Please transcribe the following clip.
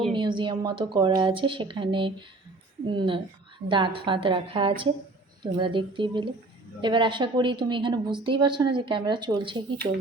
Museum মতো করা আছে, সেখানে দাঁত ফাঁত রাখা আছে, তোমরা দেখতেই পেলে। এবার আশা করি তুমি এখানে বুঝতেই পারছো না যে ক্যামেরা চলছে কি চলছে।